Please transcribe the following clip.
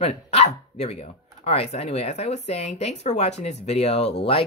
Ah! There we go. Alright, so anyway, as I was saying, thanks for watching this video. Like,